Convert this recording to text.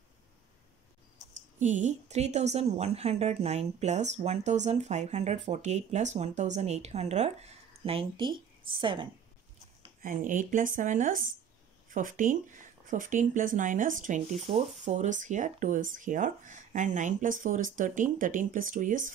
E 3109 plus 1548 plus 1897. And 8 plus 7 is 15. 15 plus 9 is 24. 4 is here, 2 is here. And 9 plus 4 is 13. 13 plus 2 is